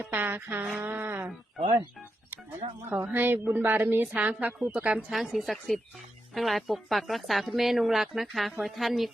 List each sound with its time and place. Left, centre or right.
0.1 s a sound: right
2.9 s a woman's voice: right
5.1 s speech: centre